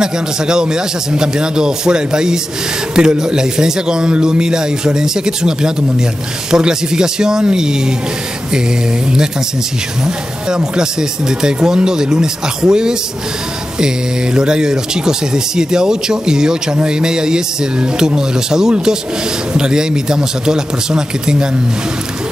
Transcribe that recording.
Que han sacado medallas en un campeonato fuera del país, pero la diferencia con Ludmila y Florencia es que esto es un campeonato mundial, por clasificación y no es tan sencillo, ¿no? Damos clases de taekwondo de lunes a jueves, el horario de los chicos es de 7 a 8 y de 8 a 9 y media, 10 es el turno de los adultos. En realidad invitamos a todas las personas que tengan